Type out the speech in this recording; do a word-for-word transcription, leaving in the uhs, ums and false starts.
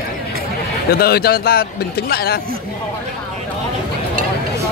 Từ từ cho người ta bình tĩnh lại nè.